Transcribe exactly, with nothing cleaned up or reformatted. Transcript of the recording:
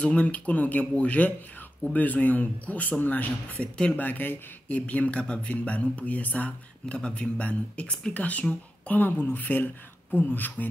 Ou menm ki konnen w gen pwojè, ou bezwen yon gwo sòm lajan pou fè tèl bagay, ebyen m kapab vin ba nou priyè sa, m kapab vin ba nou eksplikasyon kòman pou nou fè l, pou nou jwenn.